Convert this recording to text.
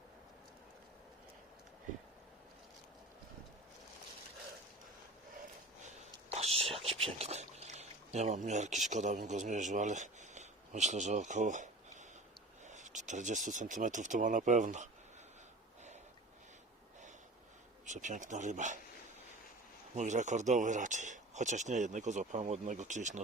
Patrzcie, jaki piękny. Nie mam miarki, szkoda, bym go zmierzył, ale myślę, że około 40 cm to ma na pewno. Przepiękna ryba. Mój rekordowy raczej. Chociaż nie, jednego złapałem ładnego kiedyś na